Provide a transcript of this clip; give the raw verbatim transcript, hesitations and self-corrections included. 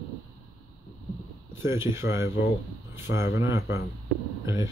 thirty-five volt, five and a half amp. And if